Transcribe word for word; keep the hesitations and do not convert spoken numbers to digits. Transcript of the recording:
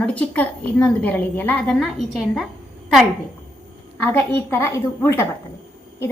ನೋಡಿ, ಚಿಕ್ಕ ಇನ್ನೊಂದು ಬೆರಳಿದೆಯಲ್ಲ, ಅದನ್ನು ಈಚೆಯಿಂದ ತಳ್ಳಬೇಕು. ಆಗ ಈ ಥರ ಇದು ಉಲ್ಟ ಬರ್ತದೆ.